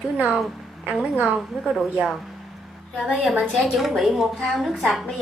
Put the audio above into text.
Chuối non ăn mới ngon, mới có độ giòn. Rồi bây giờ mình sẽ chuẩn bị một thau nước sạch. Bây